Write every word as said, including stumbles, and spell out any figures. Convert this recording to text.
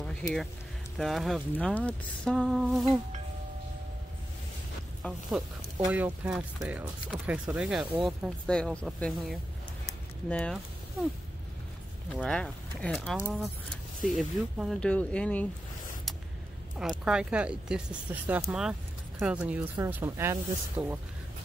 Over here that I have not saw. Oh, look, oil pastels. Okay, so they got oil pastels up in here now. Hmm. Wow. And all, see, if you want to do any uh, Cricut, this is the stuff my cousin used hers from out of the store.